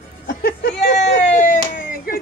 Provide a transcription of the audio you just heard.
Yay! Good.